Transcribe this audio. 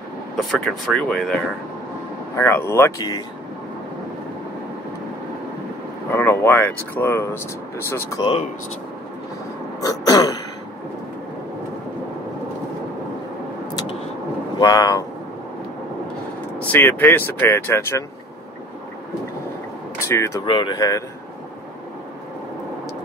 The freaking freeway there. I got lucky. I don't know why it's closed. It's just closed. Wow. See, it pays to pay attention to the road ahead.